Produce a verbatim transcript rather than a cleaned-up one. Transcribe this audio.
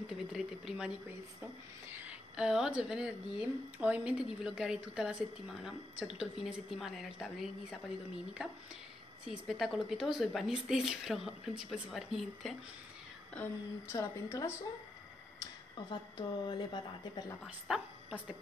Vedrete prima di questo. Uh, oggi è venerdì, ho in mente di vloggare tutta la settimana, cioè tutto il fine settimana in realtà, venerdì, sabato e domenica. Sì, spettacolo pietoso e panni stesi, però non ci posso fare niente. Um, c'ho la pentola su, ho fatto le patate per la pasta, pasta e